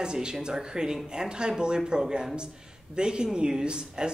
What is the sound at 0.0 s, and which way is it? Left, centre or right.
Speech, right.